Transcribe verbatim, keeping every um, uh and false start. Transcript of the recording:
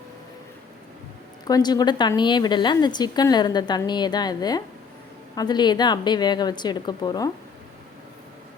கொஞ்சம் கூட தண்ணியே விடலை, அந்த சிக்கனில் இருந்த தண்ணியே தான் இது. அதுலேயே தான் அப்படியே வேக வச்சு எடுக்க போகிறோம்.